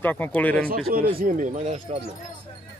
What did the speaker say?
Tá com a coleira no pescoço. Só coleirinha mesmo, mas não é registrado não.